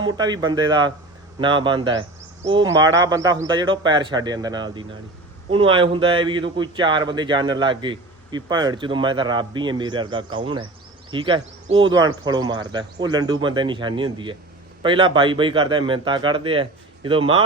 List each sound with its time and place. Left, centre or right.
0.0 s speech: centre